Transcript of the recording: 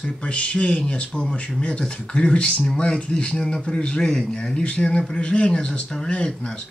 Раскрепощение с помощью метода ключ снимает лишнее напряжение, а лишнее напряжение заставляет нас.